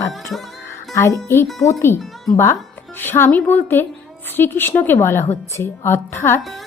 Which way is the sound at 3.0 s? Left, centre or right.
Left.